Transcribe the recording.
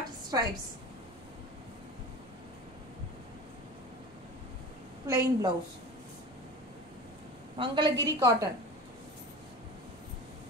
Stripes, plain blouse, Mangalagiri cotton.